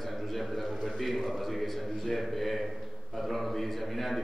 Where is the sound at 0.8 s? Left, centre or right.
Centre.